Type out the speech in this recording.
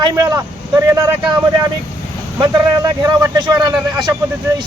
नाही मिळाला तर येणाऱ्या काळामध्ये आम्ही मंत्रालयाला घेराव घातल्याशिवाय राहणार नाही, अशा पद्धतीने.